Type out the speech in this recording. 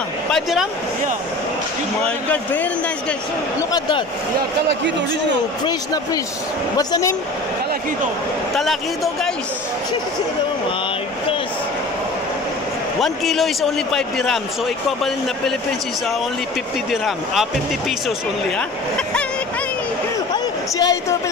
5 dirham? Yeah. My God, very nice, guys. Look at that. Yeah, Talakido original. So, fresh na fresh. What's the name? Talakido. Talakido, guys. Oh my gosh. 1 kilo is only 5 dirham. So equivalent in the Philippines is only 50 dirham. 50 pesos only, ha? Say hi to.